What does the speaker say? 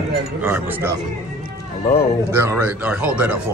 All right, Mustafa. Hello. Yeah, all right, hold that up for